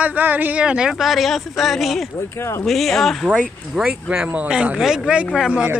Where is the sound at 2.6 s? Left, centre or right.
Centre.